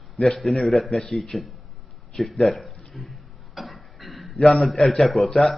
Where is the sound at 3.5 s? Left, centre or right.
Centre.